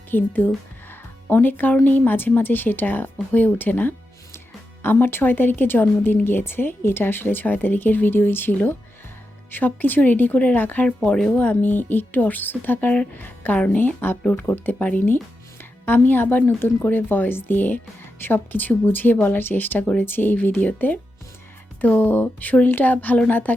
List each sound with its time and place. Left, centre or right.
0.1 s speech: left